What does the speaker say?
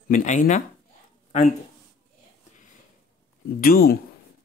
من أين أنت؟ D'où.